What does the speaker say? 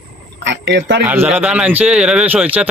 আর যারা ধান আনছে, এরা স্বেচ্ছা।